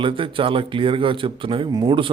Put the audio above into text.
అయితే చాలా క్లియర్గా చెప్తున్నవి. 3.